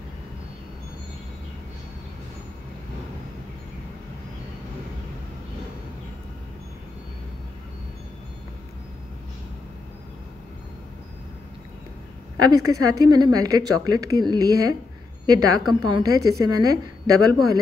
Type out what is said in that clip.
अब इसके साथ ही मैंने मेल्टेड चॉकलेट की ली है। ये डार्क कंपाउंड है जिसे मैंने डबल बॉयलर।